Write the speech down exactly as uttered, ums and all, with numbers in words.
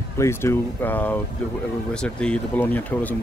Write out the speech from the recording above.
Please do, uh, visit the, the Bologna tourism.